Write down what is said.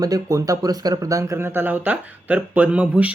मध्ये कोणता पुरस्कार प्रदान करण्यात आला होता? तर पद्मभूषण.